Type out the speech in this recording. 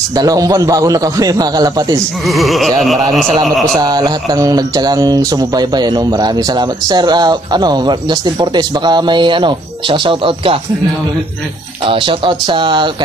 2 buwan bago nakauwi, mga kalapatids. Yan, maraming salamat po sa lahat ng nagtiyagang sumubaybay. Ano? Maraming salamat. Sir, Justin Portes, baka may shout out ka. Shout out sa